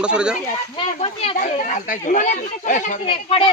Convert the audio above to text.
সরে যাও। হ্যাঁ, বসে আছে। উনুনের দিকে চলে গেছে, খড়ের।